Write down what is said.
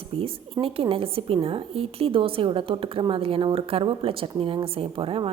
Recipes. இன்றைக்கி என்ன ரெசிபினா, இட்லி தோசையோட தொட்டுக்கிற மாதிரியான ஒரு கருவேப்பிலை சட்னி தாங்க செய்ய போகிறேன்.